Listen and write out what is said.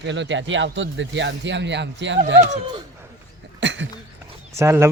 પેલો ત્યાંથી આવતો જ નથી, આમથી આમ આમથી આમ જાય છે. ચાલ.